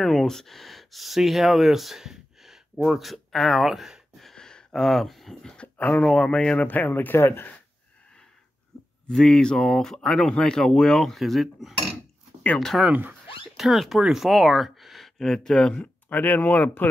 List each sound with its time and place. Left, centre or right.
0.0 s speech: centre
4.4 s a sound: centre
5.4 s speech: centre
5.8 s speech: left
6.0 s speech: centre
6.9 s speech: left
7.2 s speech: left
9.1 s speech: centre
15.6 s speech: left